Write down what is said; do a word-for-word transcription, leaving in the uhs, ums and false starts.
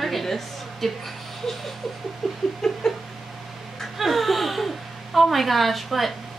This. Dip. Oh my gosh, but.